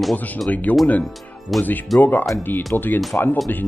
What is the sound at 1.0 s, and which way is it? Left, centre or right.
Speech, centre.